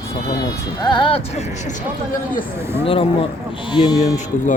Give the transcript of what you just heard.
Saxlamaq üçün. Hə, çıxıb, kişi çıxıb da yenə getsin. Bunlar amma yem yemiş quzular.